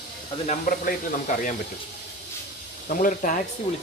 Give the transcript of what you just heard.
അത് നമ്പർ പ്ലേറ്റിൽ നമുക്കറിയാൻ പറ്റും. നമ്മളൊരു ടാക്സി വിളിച്ച്.